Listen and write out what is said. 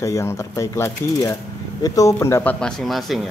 Yang terbaik lagi ya, itu pendapat masing-masing ya.